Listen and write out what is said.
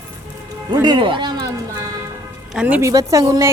అన్ని బీభత్సంగా ఉన్నాయి.